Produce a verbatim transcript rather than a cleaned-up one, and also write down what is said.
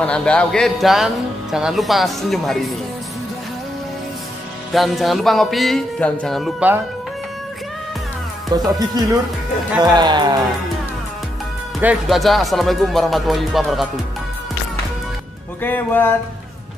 Anda, oke, dan jangan lupa senyum hari ini. Dan jangan lupa ngopi dan jangan lupa gosok gigi, lur. Nah. Oke, gitu aja. Assalamualaikum warahmatullahi wabarakatuh. Oke, buat.